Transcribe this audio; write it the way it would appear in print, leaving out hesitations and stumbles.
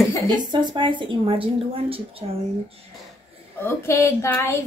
This so spicy. Imagine the one chip challenge. Okay, guys.